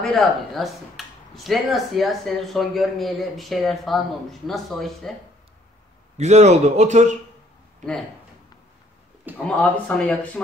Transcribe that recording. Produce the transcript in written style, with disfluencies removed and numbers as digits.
Haber abi, nasılsın? İşler nasıl ya? Senin son görmeyeli bir şeyler falan olmuş. Nasıl o işler? Güzel oldu. Otur. Ne? Ama abi sana yakışmaz.